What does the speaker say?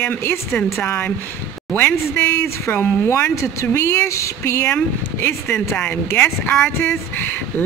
Eastern Time. Wednesdays from 1 to 3-ish p.m. Eastern Time. Guest artist.